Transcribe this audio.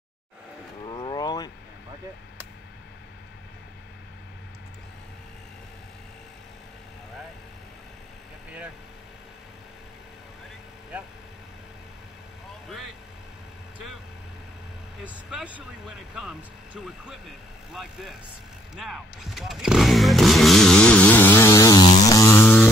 Rolling. And mark it. All right. Good, Peter. Ready? Yep. 3, 2. Especially when it comes to equipment like this. Now, while he